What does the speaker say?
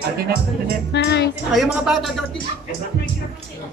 Hi. Ay, mga bata daw.